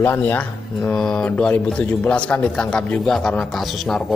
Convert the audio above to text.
Ya, 2017 kan ditangkap juga karena kasus narkoba.